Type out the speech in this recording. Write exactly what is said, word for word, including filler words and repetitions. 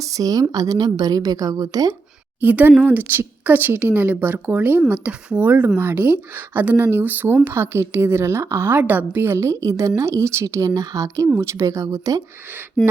Same ಅದನ್ನೇ ಬರಿಬೇಕಾಗುತ್ತೆ. ಇದನ್ನು ಒಂದು ಚಿಕ್ಕ ಚೀಟಿನಲ್ಲಿ ಬರ್ಕೊಳ್ಳಿ ಮತ್ತು ಫೋಲ್ಡ್ ಮಾಡಿ ಅದನ್ನು ನೀವು ಸೋಂಪು ಹಾಕಿ ಇಟ್ಟಿದ್ದೀರಲ್ಲ, ಆ ಡಬ್ಬಿಯಲ್ಲಿ ಇದನ್ನು ಈ ಚೀಟಿಯನ್ನು ಹಾಕಿ ಮುಚ್ಚಬೇಕಾಗುತ್ತೆ.